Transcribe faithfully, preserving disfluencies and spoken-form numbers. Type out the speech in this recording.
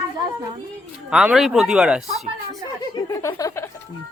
আমরাই প্রতিবার আসছি।